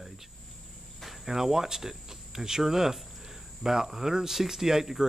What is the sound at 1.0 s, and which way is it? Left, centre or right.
Speech, centre.